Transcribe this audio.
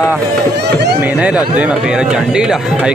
مینہ لا دویمہ پیرہ جھنڈی لا۔